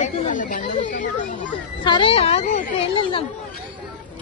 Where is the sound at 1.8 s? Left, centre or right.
Centre.